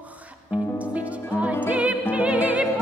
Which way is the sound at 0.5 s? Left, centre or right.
Centre.